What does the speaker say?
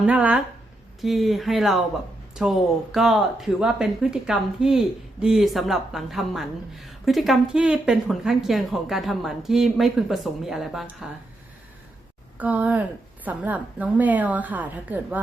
น่ารักที่ให้เราแบบโชว์ก็ถือว่าเป็นพฤติกรรมที่ดีสำหรับหลังทำหมัน พฤติกรรมที่เป็นผลข้างเคียงของการทำหมันที่ไม่พึงประสงค์มีอะไรบ้างคะ ก็สำหรับน้องแมวอะค่ะ ถ้าเกิดว่า